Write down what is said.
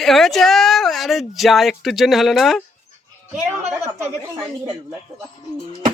হয়েছে। আরে যা, একটুর জন্য হলো না। এরকম ভাবে করতে হয়, দেখুন বন্ধুরা।